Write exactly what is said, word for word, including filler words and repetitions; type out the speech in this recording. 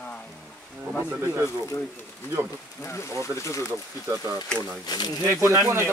Kwa mapendekezo mjomba, kwa mapendekezo za kupita hata kona hizo. Eh, kona nne.